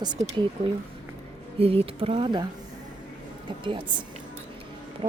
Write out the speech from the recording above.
З копійкою. Від Прада. Капець.